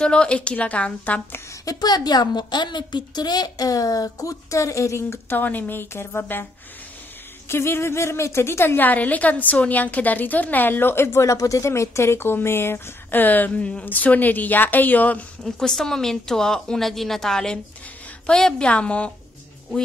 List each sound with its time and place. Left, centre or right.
0.0 s a woman's voice: centre
1.7 s a woman's voice: left
3.3 s speech: left
5.4 s a woman's voice: left
7.4 s a woman's voice: left
11.2 s speech: left
13.6 s a woman's voice: centre
15.4 s a woman's voice: centre